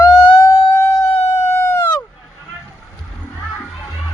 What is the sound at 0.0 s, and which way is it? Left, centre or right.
Siren, left.